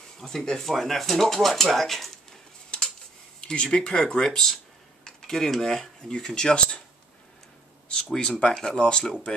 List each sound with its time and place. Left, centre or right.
0.2 s speech: centre
3.3 s a sound: centre
3.7 s speech: centre
5.0 s cutlery: centre
6.1 s speech: centre
7.9 s speech: centre